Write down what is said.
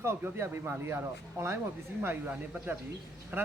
ခေါက်ပြောပြပေးမှလေးကတော့ online ပေါ်ပစ္စည်းမှာယူတာနဲ့ပတ်သက်ပြီးခဏ။